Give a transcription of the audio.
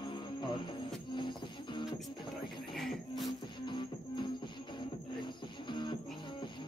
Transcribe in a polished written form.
और इस पर ट्राई करेंगे।